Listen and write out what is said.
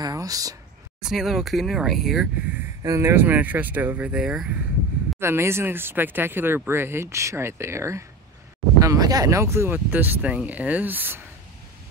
House. This neat little canoe right here. And then there's Minnetrista over there. The amazingly spectacular bridge right there. I got no clue what this thing is.